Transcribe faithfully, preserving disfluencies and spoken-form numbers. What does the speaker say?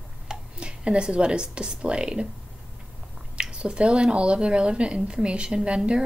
And this is what is displayed. So fill in all of the relevant information, vendor.